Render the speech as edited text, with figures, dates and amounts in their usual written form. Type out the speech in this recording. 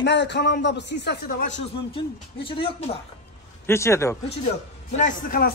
Meni kanalimda bu sensatsiya deb aytishingiz mumkin. Hech yerda yo'q bular. Hech yerda yo'q. Hech yerda yo'q. Buni sizni kanal.